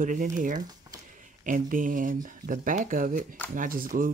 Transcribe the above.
Put it in here, and then the back of it, and I just glued.